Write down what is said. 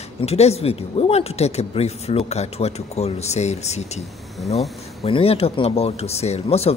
In today's video, we want to take a brief look at what we call Lusail City. You know, when we are talking about Lusail, most of